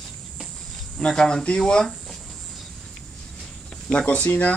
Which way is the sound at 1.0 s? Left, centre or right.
Centre.